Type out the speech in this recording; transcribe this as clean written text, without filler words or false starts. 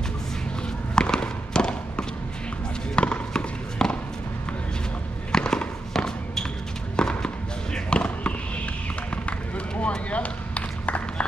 Good point, yep.